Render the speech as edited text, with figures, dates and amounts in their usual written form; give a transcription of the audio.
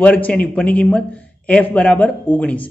વર્ગ છે એની ઉપરની કિંમત, એફ બરાબર 19.